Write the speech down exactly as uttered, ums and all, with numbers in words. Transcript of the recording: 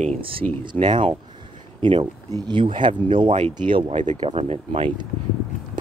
And C's. Now, you know, you have no idea why the government might